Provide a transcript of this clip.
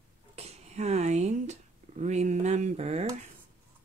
Kind remember.